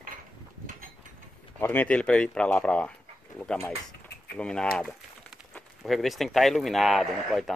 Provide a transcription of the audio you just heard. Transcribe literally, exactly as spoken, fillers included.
Movimenta ele pra ir pra lá, pra um lugar mais iluminado. O borrego desse tem que estar iluminado, não pode estar.